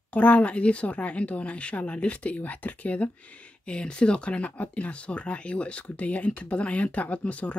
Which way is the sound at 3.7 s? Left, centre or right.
Left.